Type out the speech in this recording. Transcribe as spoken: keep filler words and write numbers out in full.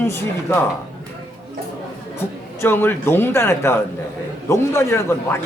춘식이가 국정을 농단했다는데, 농단이라는 건 완.